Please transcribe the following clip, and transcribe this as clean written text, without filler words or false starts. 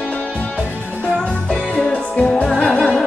高気圧が。